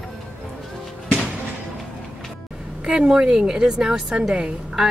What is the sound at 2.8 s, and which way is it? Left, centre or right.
Speech, right.